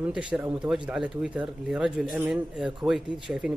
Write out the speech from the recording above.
منتشر أو متواجد على تويتر لرجل امن كويتي، شايفين.